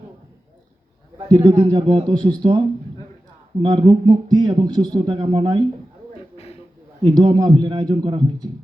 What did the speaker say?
দীর্ঘদিন যাবৎ অসুস্থ, ওনার রোগ মুক্তি এবং সুস্থতা কামনায় এই দোয়া মাহফিলের আয়োজন করা হয়েছে।